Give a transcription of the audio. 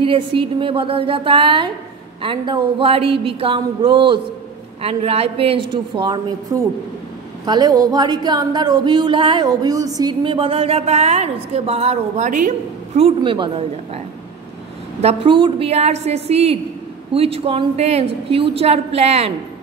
धीरे सीड में बदल जाता है and the ovary become grows and ripens to form a fruit. ताहले ओवरी के अंदर ओव्यूल है, ओव्यूल सीड में बदल जाता है और उसके बाहर ओवरी फ्रूट में बदल जाता है। The fruit bears a seed which contains future plant.